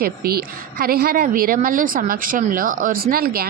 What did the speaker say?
చెప్పి హరిహర వీరమల్లు సమక్షంలో original gang.